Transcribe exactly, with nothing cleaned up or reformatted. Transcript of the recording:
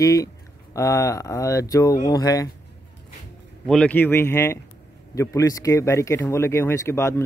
आ, आ, जो वो है वो लगी हुई हैं, जो पुलिस के बैरिकेड हैं वो लगे हुए हैं। इसके बाद।